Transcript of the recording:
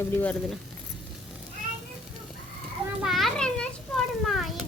எப்படி வருதுன்னு. வேற என்னாச்சும் போடுமா.